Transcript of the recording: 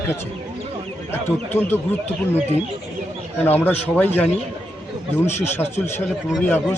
কাছে একটা অত্যন্ত গুরুত্বপূর্ণ দিন, কারণ আমরা সবাই জানি যে 1947 সালে 15ই আগস্ট।